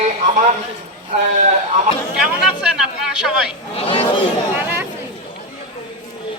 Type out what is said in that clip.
আমার কেমন আছেন আপনারা সবাই?